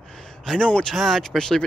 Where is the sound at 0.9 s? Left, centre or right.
Centre.